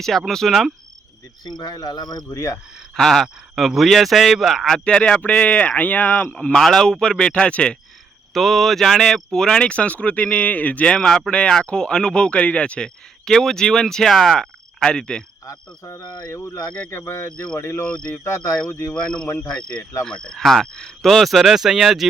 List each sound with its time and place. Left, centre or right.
0.0 s speech: centre
1.7 s speech: left
2.9 s speech: centre; by 6.3 s left
6.3 s speech: centre
8.3 s speech: centre; by 10.9 s left
10.9 s speech: centre
13.2 s speech: centre
14.3 s cricket: centre
15.4 s speech: left
16.3 s speech: left
20.1 s speech: centre